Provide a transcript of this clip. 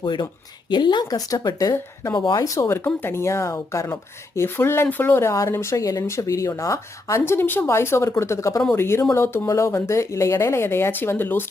போயிடும். எல்லாம் கஷ்டப்பட்டு நம்ம வாய்ஸ் ஓவருக்கும் தனியாக உட்காரணும். Full and full ஒரு 6 நிமிஷம் 7 நிமிஷம் வீடியோனா 5 நிமிஷம் வாய்ஸ் ஓவர் கொடுத்ததுக்கப்புறம் ஒரு இருமலோ தும்மலோ வந்து இல்லை இடையில எதையாச்சும் வந்து லூஸ்.